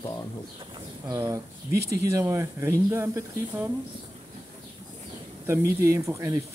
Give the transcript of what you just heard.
Bauernhof? Wichtig ist einmal, Rinder am Betrieb haben, damit ich einfach eine